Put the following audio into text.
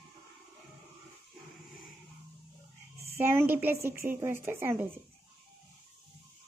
70 plus 6 equals to 76.